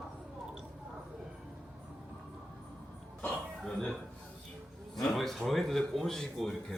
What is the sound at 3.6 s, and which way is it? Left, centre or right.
Speech, centre.